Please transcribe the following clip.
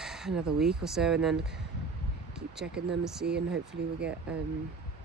Another week or so, and then keep checking them and see, and hopefully we'll get.